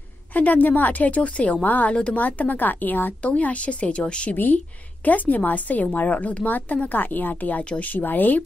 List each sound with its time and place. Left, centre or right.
0.3 s a woman's voice: left
3.2 s speech: left
4.3 s a woman's voice: left